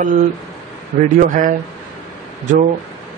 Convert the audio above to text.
Video है जो।